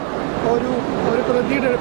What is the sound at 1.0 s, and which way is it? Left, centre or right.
Speech, right.